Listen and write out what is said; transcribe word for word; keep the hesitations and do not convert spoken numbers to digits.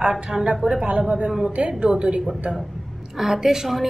আর ঠান্ডা করে ভালোভাবে মথে ডো তৈরি করতে হবে। হাতে সহনীয়।